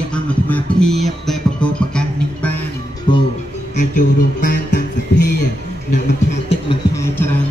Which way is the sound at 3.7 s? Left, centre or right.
Left.